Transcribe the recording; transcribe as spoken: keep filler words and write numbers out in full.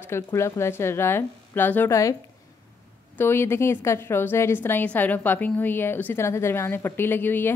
आजकल खुला खुला चल रहा है, प्लाजो टाइप। तो ये देखें इसका ट्राउज़र है, जिस तरह ये साइड में पाइपिंग हुई है उसी तरह से दरमियान में पट्टी लगी हुई है।